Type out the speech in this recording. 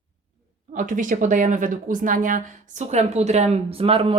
Oczywiście podajemy według uznania z cukrem pudrem, z marmoladą.